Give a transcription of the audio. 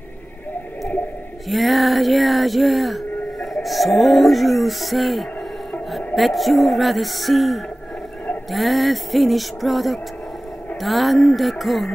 Yeah. So you say. I bet you'd rather see the finished product than the